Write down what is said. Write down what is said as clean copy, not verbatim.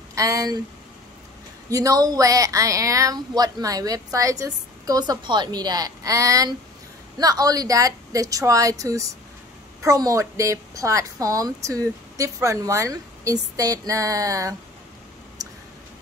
And you know where I am, what my website, just go support me there. And not only that, they try to promote their platform to different one instead.